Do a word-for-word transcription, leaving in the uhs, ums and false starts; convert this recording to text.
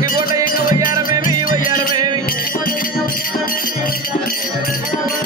వయ్యారమేమి వయ్యారమేమి.